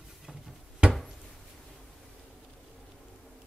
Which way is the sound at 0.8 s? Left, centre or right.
Centre.